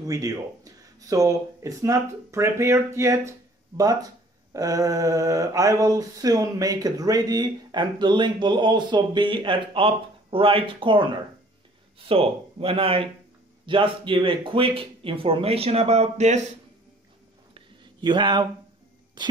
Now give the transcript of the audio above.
Video. So it's not prepared yet, but I will soon make it ready, and the link will also be at up right corner. So when I just give a quick information about this, you have